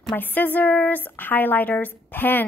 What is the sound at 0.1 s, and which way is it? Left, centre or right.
A woman's voice, left.